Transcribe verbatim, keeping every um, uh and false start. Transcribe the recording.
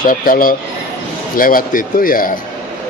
Sebab kalau lewat itu ya.